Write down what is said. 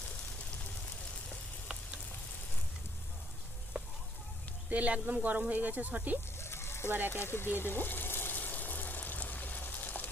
তেল একদম গরম হয়ে গেছে সঠিক। এবার একে একে দিয়ে দেব।